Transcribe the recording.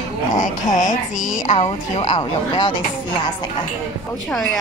茄子、藕條、牛肉俾我哋試下食啊，好脆啊！